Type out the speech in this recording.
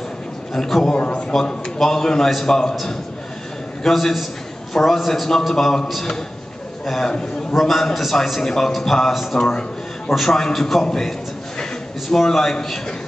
And core of what Wardruna is about. Because for us, it's not about romanticizing about the past or trying to copy it. It's more like